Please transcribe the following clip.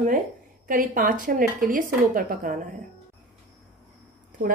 हमें करीब 5-6 मिनट के लिए स्लो पर पकाना है। थोड़ा।